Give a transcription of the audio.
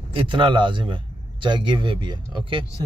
इतना लाजिम है, चाहे गिव वे भी है। ओके।